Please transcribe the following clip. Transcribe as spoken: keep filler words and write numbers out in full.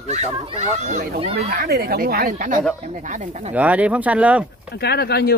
Đầy thùng đi thả đi, đầy thùng luôn rồi. Em đi thả đi cánh rồi. Rồi đi phóng sanh luôn. Ăn cá đó coi nhiêu.